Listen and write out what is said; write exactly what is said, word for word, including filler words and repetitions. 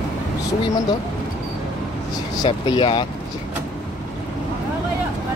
Suwi men to. Septia.